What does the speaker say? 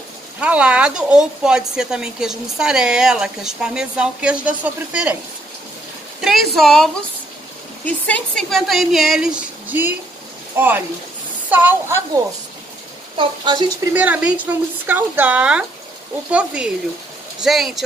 ralado, ou pode ser também queijo mussarela, queijo parmesão, queijo da sua preferência. 3 ovos e 150 ml de óleo, sal a gosto. Então, a gente primeiramente vamos escaldar o polvilho. Gente,